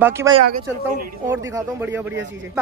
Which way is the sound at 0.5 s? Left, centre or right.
Right.